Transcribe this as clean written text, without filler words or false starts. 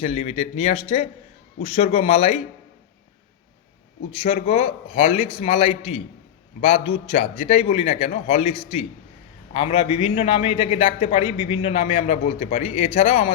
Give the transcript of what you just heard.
Limited নিয়ে আসছে উৎসর্গ মালাই, উৎসর্গ হরলিক্স মালাই টি বা দুধ চা, যেটাই বলি না কেন, হরলিক্স টি। আমরা বিভিন্ন নামে এটাকে ডাকতে পারি, বিভিন্ন নামে আমরা বলতে পারি। এছাড়াও আমাদের।